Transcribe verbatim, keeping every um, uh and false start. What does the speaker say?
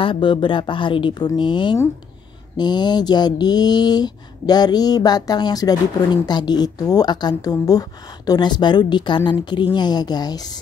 Beberapa hari di pruning. Nih, jadi dari batang yang sudah di pruning tadi itu akan tumbuh tunas baru di kanan kirinya ya guys.